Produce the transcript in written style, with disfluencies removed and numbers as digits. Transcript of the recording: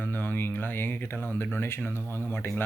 வந்து வாங்குவீங்களா, எங்ககிட்டலாம் வந்து டொனேஷன் வந்து வாங்க மாட்டீங்களா?